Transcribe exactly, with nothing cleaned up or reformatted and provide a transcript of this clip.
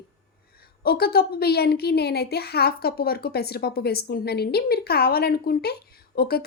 ఒక కప్పు బియ్యానికి నేనైతే హాఫ్ కప్పు వరకు పెసరపప్పు వేసుకుంటున్నానండి. మీరు కావాలనుకుంటే ఒక